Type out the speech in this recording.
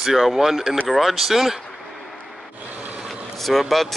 ZR1 in the garage soon. So we're about to